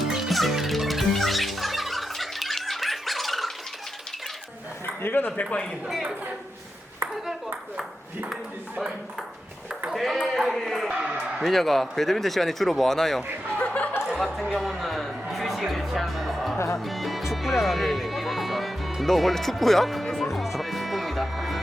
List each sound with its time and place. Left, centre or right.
0.0 s music: centre
5.0 s speech: left
5.9 s a man's voice: centre
7.3 s speech: centre
9.9 s speech: centre
10.8 s a man's voice: centre
11.4 s speech: centre
13.6 s music: left
14.2 s music: centre